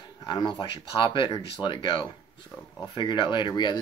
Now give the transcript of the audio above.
I don't know if I should pop it or just let it go. So I'll figure it out later. But yeah,